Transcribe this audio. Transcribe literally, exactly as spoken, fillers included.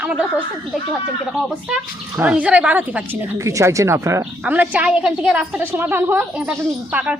আমাদের পরিস্থিতি দেখতে পাচ্ছেন কিরকম অবস্থা, আমরা নিজেরাই বার হতে পারছি না এখান থেকে। কি চাইছেন আপনারা? আমরা চাই এখান থেকে রাস্তাটা সমাধান হোক, এখান থেকে পাকা।